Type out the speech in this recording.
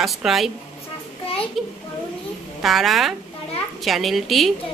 Subscribe করোনি তারা চ্যানেলটি।